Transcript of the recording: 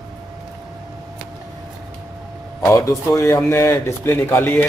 और दोस्तों ये हमने डिस्प्ले निकाली है।